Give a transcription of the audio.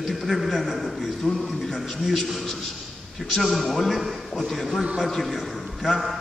Γιατί πρέπει να ενεργοποιηθούν οι μηχανισμοί είσπραξης. Και ξέρουμε όλοι ότι εδώ υπάρχει διαχρονικά.